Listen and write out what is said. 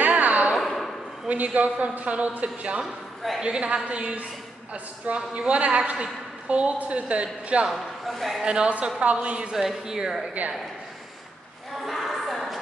Now, when you go from tunnel to jump, you're going to have to use a strong, you want to actually pull to the jump. Okay. And also probably use a here again. That's awesome.